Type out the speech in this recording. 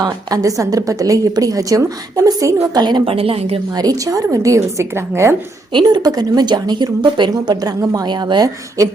அந்த சந்தர்ப்பத்தில் எப்படியாச்சும் நம்ம சீனுவை கல்யாணம் பண்ணலாங்கிற மாதிரி சாரு வந்து யோசிக்கிறாங்க. இன்னொரு பக்கம் நம்ம ஜானகி ரொம்ப பெருமைப்படுறாங்க மாயாவை. என்